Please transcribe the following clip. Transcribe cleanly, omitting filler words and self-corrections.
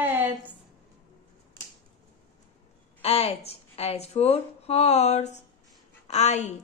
H. H for horse. I.